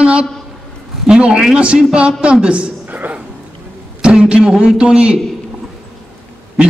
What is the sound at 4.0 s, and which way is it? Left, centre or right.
A man's voice, right.